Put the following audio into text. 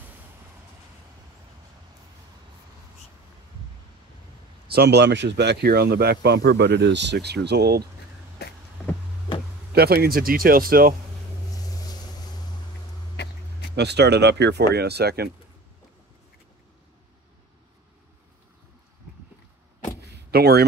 Some blemishes back here on the back bumper, but it is 6 years old. Definitely needs a detail still. I'll start it up here for you in a second. Don't worry,